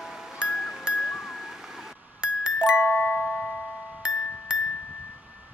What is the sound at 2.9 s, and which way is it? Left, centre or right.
Music, left.